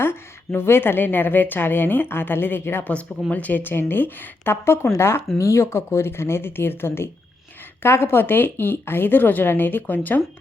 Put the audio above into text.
నువ్వే తల్లి నెరవేర్చాలి అని ఆ తల్లి దగ్గర పసుపు కొమ్ములు చేర్చేయండి. తప్పకుండా మీ యొక్క కోరిక అనేది తీరుతుంది. కాకపోతే ఈ 5 రోజులు అనేది కొంచెం.